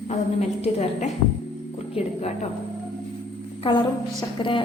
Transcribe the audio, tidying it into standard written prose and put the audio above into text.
അതൊന്ന് മെൽറ്റ് ചെയ്ത് വരട്ടെ, കുറുക്കിയെടുക്കുക കേട്ടോ. കളറും ശർക്കര.